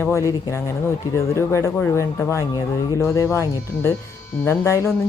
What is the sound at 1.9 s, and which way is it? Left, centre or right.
Speech, left.